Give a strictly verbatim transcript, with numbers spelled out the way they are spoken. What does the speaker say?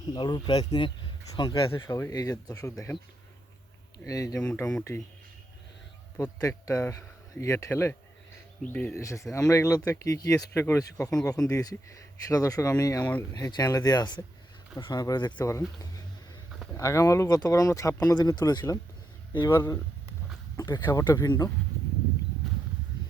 আলুর প্রাইস নিয়ে সংখ্যা আছে সবাই। এই যে দর্শক দেখেন, এই যে মোটামুটি প্রত্যেকটা ইয়ে ঠেলে এসেছে। আমরা এগুলোতে কী কী স্প্রে করেছি, কখন কখন দিয়েছি, সেটা দর্শক আমি আমার এই চ্যানেলে দেওয়া আছে, সময় করে দেখতে পারেন। আগাম আলু গতবার আমরা ছাপ্পান্ন দিনে তুলেছিলাম, এইবার প্রেক্ষাপটটা ভিন্ন।